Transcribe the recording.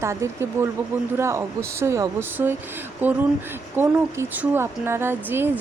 তাদেরকে বলবো বন্ধুরা, অবশ্যই অবশ্যই করুন। কোনো কিছু আপনারা যে।